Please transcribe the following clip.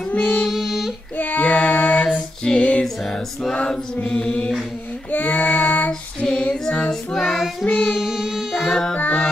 Me. Yes, Jesus loves me. Yes, Jesus loves me. The